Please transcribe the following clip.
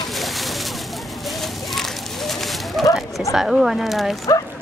It's just like, oh, I know those.